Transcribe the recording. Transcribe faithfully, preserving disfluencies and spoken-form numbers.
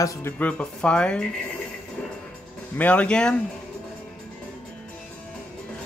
Of the group of five. Male again?